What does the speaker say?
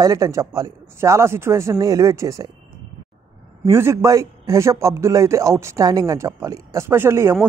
Highlight అని చెప్పాలి. చాలా సిచ్యువేషన్ని ఎలివేట్ చేశాయి. మ్యూజిక్ బై హేషమ్ అబ్దుల్ అయితే అవుట్ స్టాండింగ్ అని చెప్పాలి. ఎస్పెషల్లీ.